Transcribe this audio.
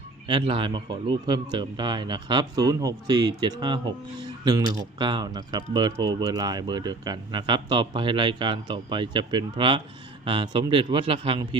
แอดไลน์มาขอรูปเพิ่มเติมได้นะครับ 0647561169 นะครับ เบอร์โทรเบอร์ไลน์เบอร์เดียวกันนะครับ ต่อไปรายการต่อไปจะเป็นพระ สมเด็จวัดระฆังพิ